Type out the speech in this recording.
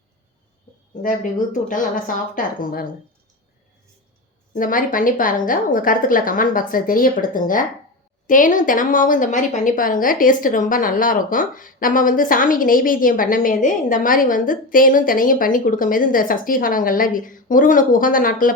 இந்த இப்படி ஊற்று விட்டாலும் நல்லா சாஃப்டாக இருக்கும் பாருங்கள். இந்த மாதிரி பண்ணி பாருங்கள். உங்கள் கருத்துக்களை கமெண்ட் பாக்ஸில் தெரியப்படுத்துங்க. தேனும் தினமாவும் இந்த மாதிரி பண்ணி பாருங்கள். டேஸ்ட்டு ரொம்ப நல்லாயிருக்கும். நம்ம வந்து சாமிக்கு நெய்வேத்தியம் பண்ணுமேது இந்த மாதிரி வந்து தேனும் தினையும் பண்ணி கொடுக்கும்போது இந்த சஷ்டி காலங்களில் முருகனுக்கு உகந்த நாட்களில்.